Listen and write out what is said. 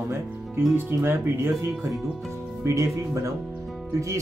मैं कि इसकी मैं PDF ही खरीदूँ, PDF ही बनाऊँ, क्योंकि।